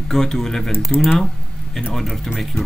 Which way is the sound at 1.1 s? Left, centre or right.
Centre.